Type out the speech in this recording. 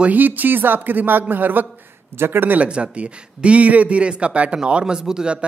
वही चीज आपके दिमाग में हर वक्त जकड़ने लग जाती है। धीरे धीरे इसका पैटर्न और मजबूत हो जाता है।